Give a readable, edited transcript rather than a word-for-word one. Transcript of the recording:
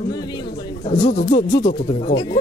ずっとずっと撮ってる。こう。